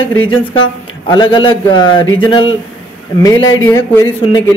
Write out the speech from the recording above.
Regions का अलग अलग regional mail ID है क्वेरी सुनने के।